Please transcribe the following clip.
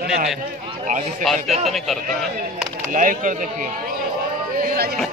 नहीं, आगे से हाथ से नहीं करता मैं। लाइव कर दे फिर।